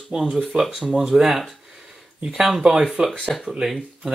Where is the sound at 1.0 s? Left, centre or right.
Centre.